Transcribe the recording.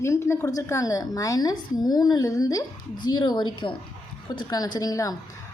Limit என்ன கொடுத்துருக்காங்க? -3லேருந்து 0 வரைக்கும் கொடுத்துருக்காங்க, சரிங்களா?